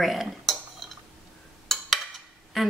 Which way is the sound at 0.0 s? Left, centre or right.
Centre.